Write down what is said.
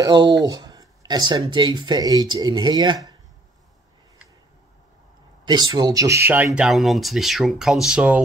Little SMD fitted in here. This will just shine down onto this front console.